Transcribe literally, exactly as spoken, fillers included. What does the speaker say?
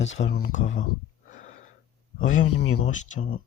Bezwarunkowo. Owiał mnie miłością.